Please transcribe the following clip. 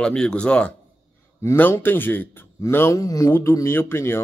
Amigos, ó, não tem jeito. Não mudo minha opinião.